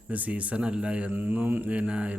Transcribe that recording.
ഇത് സീസണല്ല, എന്നും പിന്നെ.